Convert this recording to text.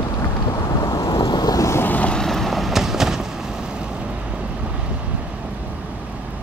(no speech)